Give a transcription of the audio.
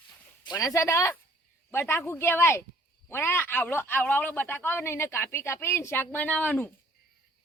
કોને છે ને બટાકું કહેવાય. ઓને આવડો આવડો આવડો બટાકો આવે ને, એને કાપી કાપીને શાક બનાવવાનું.